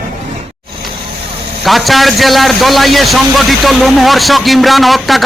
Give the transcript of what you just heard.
কাছাড় জেলার দলাইয়ে সংগঠিত লোমহর্ষক ইমরান হত্যা।